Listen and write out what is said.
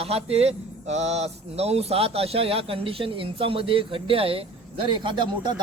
10 ते 9, 7 अशा या कंडिशन इंचामध्ये खड्डे आहे. जर एखादा मोठा